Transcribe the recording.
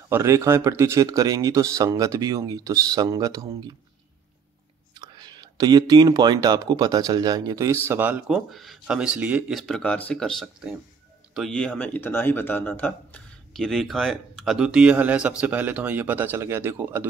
और रेखाएं प्रतिच्छेद करेंगी तो संगत भी होंगी, तो संगत होंगी। तो ये तीन पॉइंट आपको पता चल जाएंगे। तो इस सवाल को हम इसलिए इस प्रकार से कर सकते हैं। तो ये हमें इतना ही बताना था कि रेखाएं अद्वितीय हल है। सबसे पहले तो हमें ये पता चल गया, देखो।